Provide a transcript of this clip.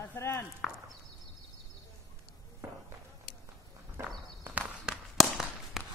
10 run.